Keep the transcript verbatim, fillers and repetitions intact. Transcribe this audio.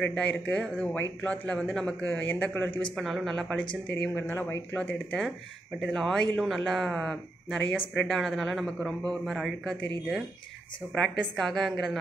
Spread ஆகிருக்கு. அது white கிளாத்தில் வந்து நமக்கு எந்த கலர் யூஸ் பண்ணாலும் நல்லா பளிச்சுன்னு தெரியுங்கிறதுனால ஒயிட் கிளாத் எடுத்தேன். பட் இதில் ஆயிலும் நல்லா நிறைய ஸ்ப்ரெட் ஆனதுனால நமக்கு ரொம்ப ஒரு மாதிரி அழுக்காக தெரியுது. ஸோ ப்ராக்டிஸ்க்காகங்கிறதுனால.